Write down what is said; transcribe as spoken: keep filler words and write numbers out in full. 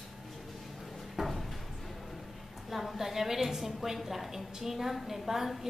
La montaña Everest se encuentra en China, Nepal y.